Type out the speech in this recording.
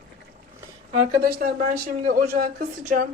Arkadaşlar ben şimdi ocağı kısacağım.